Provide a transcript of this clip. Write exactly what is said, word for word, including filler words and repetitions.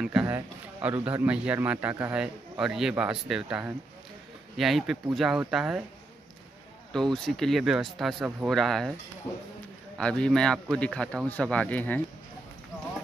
का है और उधर मैहर माता का है और ये बास देवता है। यहीं पे पूजा होता है, तो उसी के लिए व्यवस्था सब हो रहा है। अभी मैं आपको दिखाता हूँ, सब आगे हैं।